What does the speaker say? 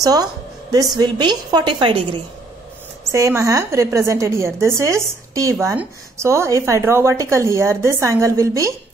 So this will be 45 degree. Same I have represented here. This is T1. So if I draw vertical here, this angle will be